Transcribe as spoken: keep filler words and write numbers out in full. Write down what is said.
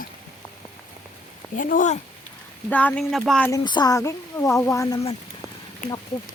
Yan o. Daming nabaling saging. Wawa naman. Naku.